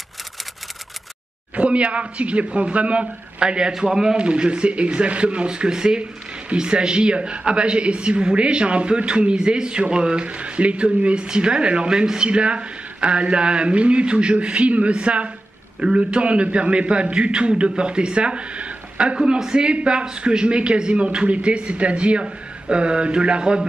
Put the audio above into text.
Premier article, je les prends vraiment aléatoirement, donc je sais exactement ce que c'est. Il s'agit, ah bah, et si vous voulez, j'ai un peu tout misé sur les tenues estivales. Alors même si là, à la minute où je filme ça, le temps ne permet pas du tout de porter ça. À commencer par ce que je mets quasiment tout l'été, c'est-à-dire de la robe.